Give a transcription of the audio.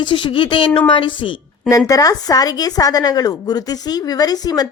ಶಿಶುಗೀತೆಯನ್ನು ಮಾಡಿಸಿ. ನಂತರ ಸಾರಿಗೆ ಸಾಧನಗಳು ಗುರುತಿಸಿ, ವಿವರಿಸಿ.